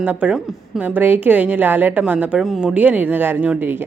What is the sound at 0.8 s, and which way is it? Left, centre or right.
A woman's voice, right.